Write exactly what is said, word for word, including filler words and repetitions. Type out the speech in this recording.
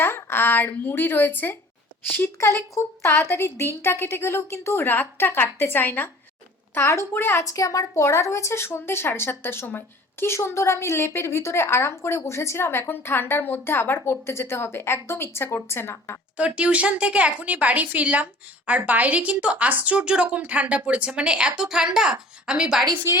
আর মুড়ি রয়েছে। শীতকালে খুব তাড়াতাড়ি দিনটা কেটে গেলেও কিন্তু রাতটা কাটতে চায় না। তার উপরে আজকে আমার পড়া রয়েছে সন্ধে সাড়ে সাতটার সময়। কি সুন্দর আমি লেপের ভিতরে আরাম করে বসেছিলাম, এখন ঠান্ডার মধ্যে আবার পড়তে যেতে হবে, একদম ইচ্ছা করছে না। তো টিউশন থেকে এখনই বাড়ি ফিরলাম, আর বাইরে কিন্তু আশ্চর্য রকম ঠান্ডা পড়েছে, মানে এত ঠান্ডা আমি বাড়ি ফিরে।